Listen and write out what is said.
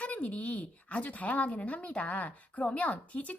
하는 일이 아주 다양하기는 합니다. 그러면